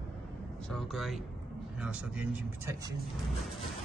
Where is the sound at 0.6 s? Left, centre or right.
Centre.